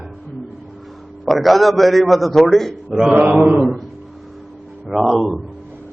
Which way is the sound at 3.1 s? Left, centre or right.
Right.